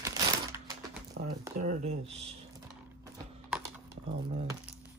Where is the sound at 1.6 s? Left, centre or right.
Right.